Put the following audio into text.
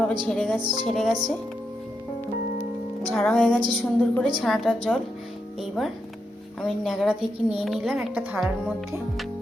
ছেড়ে গেছে, ঝাড়া হয়ে গেছে সুন্দর করে ছানাটার জল। এইবার আমি ন্যাকড়া থেকে নিয়ে নিলাম একটা থালার মধ্যে।